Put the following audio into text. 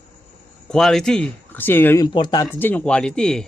Quality. Kasi yung importante dyan yung quality.